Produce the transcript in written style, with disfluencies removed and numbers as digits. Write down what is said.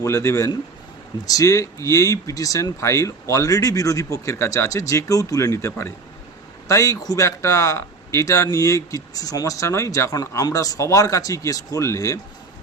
বলে দেবেন যে এই petition file already বিরোধী পক্ষের কাছে আছে, যে কেউ তুলে নিতে পারে। তাই খুব একটা এটা নিয়ে কিচ্ছু সমস্যা নয়। যখন আমরা সবার কাছেই কেস করলে।